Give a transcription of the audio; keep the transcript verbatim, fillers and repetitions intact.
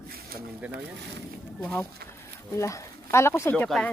Sa Mindanao yan. Wow. Wala. Kala ko sa Local. Japan.